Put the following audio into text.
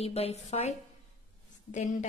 By 5, then.